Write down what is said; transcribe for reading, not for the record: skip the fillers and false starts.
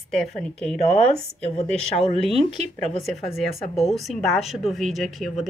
Stephanie Queiroz. Eu vou deixar o link para você fazer essa bolsa embaixo do vídeo aqui, eu vou